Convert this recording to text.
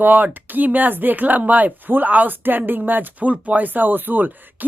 God, কি match দেখলাম ভাই, ফুল আউটস্ট্যান্ডিং ম্যাচ, ফুল পয়সা ওসুল। কি।